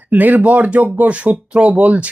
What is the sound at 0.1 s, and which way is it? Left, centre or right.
Speech, right.